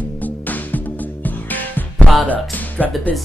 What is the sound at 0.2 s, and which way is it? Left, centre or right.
Music, left.